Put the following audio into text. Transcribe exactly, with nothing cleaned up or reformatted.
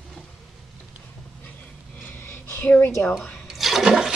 Here we go.